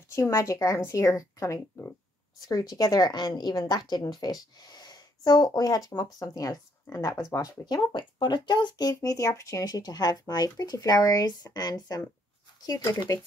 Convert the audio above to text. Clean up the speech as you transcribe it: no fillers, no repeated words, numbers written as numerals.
Two magic arms here kind of screwed together, and even that didn't fit. So we had to come up with something else, and that was what we came up with. But it does give me the opportunity to have my pretty flowers and some cute little bits.